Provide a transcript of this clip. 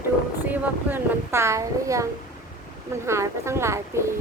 ดูซิว่าเพื่อนมันตายหรือยัง มันหายไปตั้งหลายปี